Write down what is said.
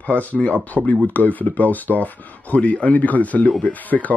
Personally, I probably would go for the Belstaff hoodie only because it's a little bit thicker.